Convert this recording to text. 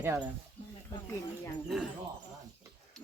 แล้วนะ กินอีหยัง